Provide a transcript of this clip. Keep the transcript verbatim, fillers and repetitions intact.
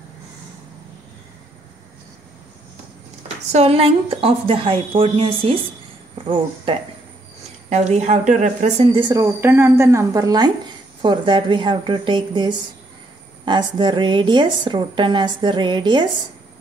So length of the hypotenuse is root ten. Now we have to represent this root ten on the number line. For that we have to take this as the radius, root ten as the radius.